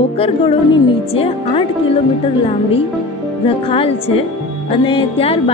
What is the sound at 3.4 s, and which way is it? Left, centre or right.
Speech, centre.